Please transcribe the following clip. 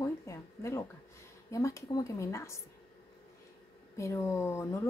Idea de loca. Y además que como que me nace. Pero no lo